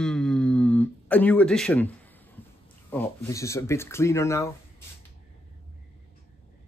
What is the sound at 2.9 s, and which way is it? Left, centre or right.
Speech, centre.